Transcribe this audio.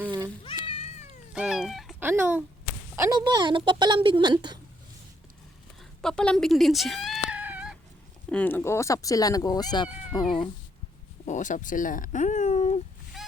Oh. Ano? Ano ba? Nagpapalambing man to. Papalambing din siya. Nag-uusap sila, nag-uusap. Oo. Uusap sila.